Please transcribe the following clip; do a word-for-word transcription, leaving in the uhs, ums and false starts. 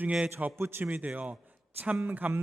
중에 접붙임이 되어 참 감.